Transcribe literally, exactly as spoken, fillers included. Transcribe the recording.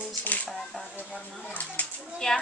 सुनता है तो आगे बढ़ना। क्या?